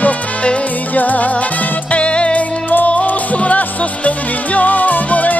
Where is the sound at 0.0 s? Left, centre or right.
Left.